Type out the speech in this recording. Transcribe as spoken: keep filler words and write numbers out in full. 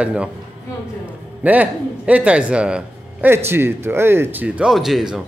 Não. Né? Ei, Tarzan. Ei, Tito. Ei, Tito. Ó o Jason.